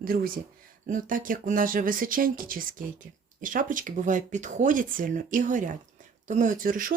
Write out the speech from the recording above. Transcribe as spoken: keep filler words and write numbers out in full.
Друзі, ну так як у нас же височенькі чизкейки, і шапочки буває підходять сильно і горять, то ми оцю решотку